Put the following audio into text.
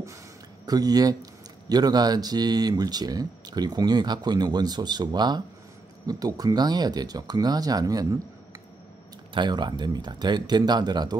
거기에 여러 가지 물질 그리고 공룡이 갖고 있는 원소스와 또 건강해야 되죠. 건강하지 않으면 다이어로 안 됩니다. 된다 하더라도.